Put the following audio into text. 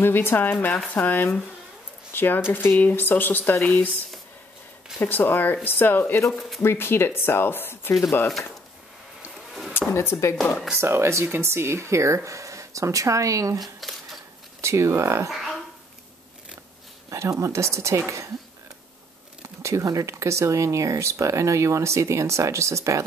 Movie time, math time, geography, social studies, pixel art. So it'll repeat itself through the book. And it's a big book, so as you can see here. So I'm trying to, I don't want this to take 200 gazillion years, but I know you want to see the inside just as badly.